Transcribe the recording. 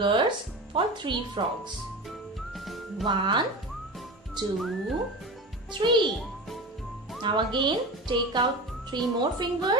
For three frogs. 1, 2, 3. Now again take out three more fingers.